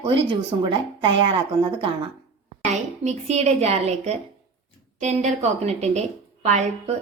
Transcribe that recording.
ഒരു ജ്യൂസും കൂടെ തയ്യാറാക്കുന്നത് കാണാം. മിക്സിയുടെ ജാറിലേക്ക് ടെൻഡർ കോക്കനട്ടിന്റെ പൾപ്പ്.